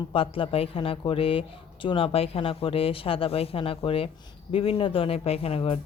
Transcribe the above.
পাতলা পায়খানা করে, চুনা পায়খানা করে, সাদা পায়খানা করে, বিভিন্ন ধরনের পায়খানা করে।